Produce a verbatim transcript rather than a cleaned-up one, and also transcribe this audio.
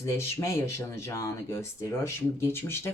Yüzleşme yaşanacağını gösteriyor. Şimdi geçmişte